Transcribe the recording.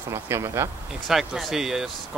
Formación, ¿verdad? Exacto, sí, es.